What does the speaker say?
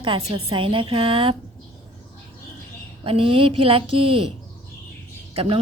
ากาศสดใสนะครับ วันนี้พี่ลักกี้ กับน้อง